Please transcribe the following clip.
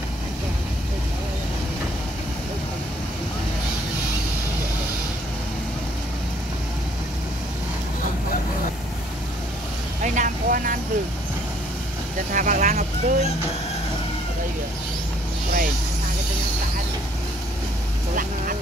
ហើយណាមពណ៌ណានភ្លើងจะថាបាក់ឡានមកផ្ទុយអីវាប្រេង ថាគេទៅដាក់។